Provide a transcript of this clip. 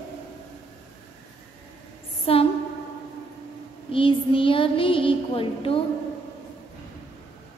Sum is nearly equal to.